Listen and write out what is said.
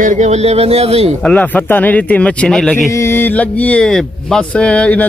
کے ولے ویندے اسیں۔ اللہ فتح نہیں ݙتی، مچھی نہیں لڳی۔ مچھی لڳی ہے، بس انہیں۔